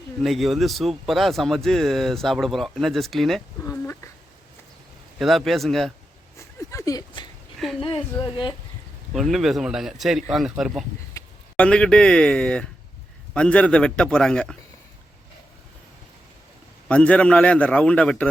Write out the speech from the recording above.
இன்னைக்கு வந்து சூப்பராக சமைச்சு சாப்பிட போகிறோம். என்ன ஜஸ்கிலீனு? ஆமாம். ஏதாவது பேசுங்க. என்ன பேசுவாங்க? ஒன்றும் பேச மாட்டாங்க. சரி வாங்க பருப்போம். வந்துக்கிட்டு வஞ்சரத்தை வெட்ட போகிறாங்க. வஞ்சரம்னாலே அந்த ரவுண்டாக வெட்டுறது.